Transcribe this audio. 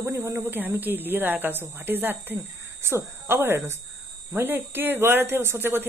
पनि भन्नुभयो कि हामी केही लिएर आएका छौँ। What is that thing? So अब हेर्नुहोस्, मैले के गरेको थिएँ सोचेको थिएँ।